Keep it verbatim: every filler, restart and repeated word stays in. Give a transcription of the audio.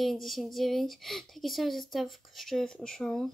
dziewięćdziesiąt dziewięć. Taki sam zestaw kosztuje w Auchan.